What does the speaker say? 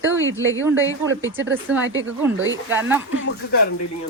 വീട്ടിലേക്ക് കൊണ്ടുപോയി കുളിപ്പിച്ച് ഡ്രസ്സ് മാറ്റിയൊക്കെ കൊണ്ടുപോയി. കാരണം നമുക്ക് കറണ്ട് ഇല്ലെങ്കിൽ.